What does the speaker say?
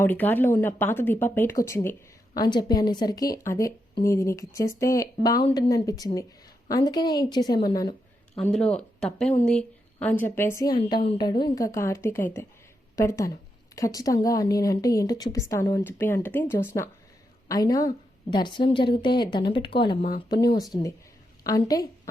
ఆవిడ కారులో ఉన్న పాత దీప బయటకు వచ్చింది అని చెప్పి అనేసరికి, అదే నీది నీకు ఇచ్చేస్తే బాగుంటుంది అనిపించింది, అందుకే నేను ఇచ్చేసేయమన్నాను, అందులో తప్పే ఉంది అని చెప్పేసి అంటూ ఉంటాడు. ఇంకా కార్తీక్ అయితే పెడతాను ఖచ్చితంగా, నేనంటే ఏంటో చూపిస్తాను అని చెప్పి అంటది జ్యోత్స్న. అయినా దర్శనం జరిగితే దండం పెట్టుకోవాలమ్మా, పుణ్యం వస్తుంది అంటే.